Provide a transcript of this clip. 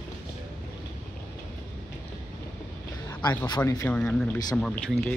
I have a funny feeling I'm going to be somewhere between gate